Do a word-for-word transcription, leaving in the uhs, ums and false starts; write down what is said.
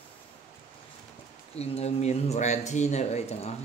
គឺនៅមាន warranty នៅអីទាំងអស់។